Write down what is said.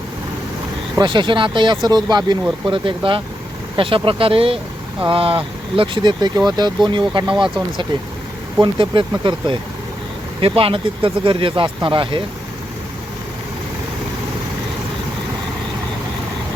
प्रशासन आता या सर्व बाबींवर परत एकदा कशा प्रकारे लक्ष देतं किंवा त्या दोन युवकांना वाचवण्यासाठी कोणते प्रयत्न करतं आहे हे पाहणं तितकंच गरजेचं असणार आहे.